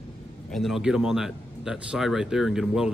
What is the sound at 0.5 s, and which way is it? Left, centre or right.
A man's voice, centre.